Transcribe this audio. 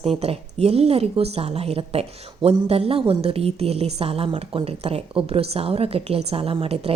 ಸ್ನೇಹಿತರೆ, ಎಲ್ಲರಿಗೂ ಸಾಲ ಇರುತ್ತೆ. ಒಂದಲ್ಲ ಒಂದು ರೀತಿಯಲ್ಲಿ ಸಾಲ ಮಾಡ್ಕೊಂಡಿರ್ತಾರೆ. ಒಬ್ಬರು ಸಾವಿರ ಗಟ್ಟಲೆ ಸಾಲ ಮಾಡಿದರೆ.